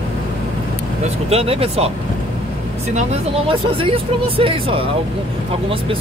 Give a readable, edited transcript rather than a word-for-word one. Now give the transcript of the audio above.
Estão escutando aí, pessoal? Senão nós não vamos mais fazer isso pra vocês, ó. Algumas pessoas.